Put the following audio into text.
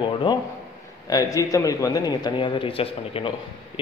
ஓடும். ஜீ தமிழுக்கு வந்து நீங்கள் தனியாக தான் ரீசார்ஜ் பண்ணிக்கணும்.